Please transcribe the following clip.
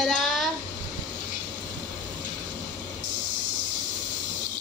Lah.